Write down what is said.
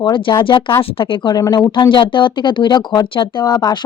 পর যা যা কাজ থাকে ঘরে, মানে উঠান ঝাড় দেওয়ার থেকে ধইরা ঘর ঝাড় দেওয়া, বাসন।